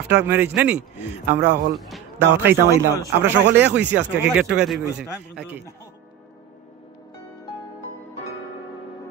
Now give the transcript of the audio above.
After marriage, না নি? আমরা হকল দাওয়াত খাইতাম আইলাম, আমরা সকলে এক অইছি আজকে, গেট টুগেদার অইছে আর কি।